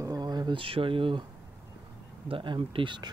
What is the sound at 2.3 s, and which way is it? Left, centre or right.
Speech, right.